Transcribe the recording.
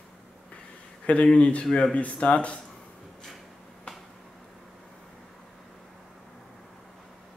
Head unit will be started.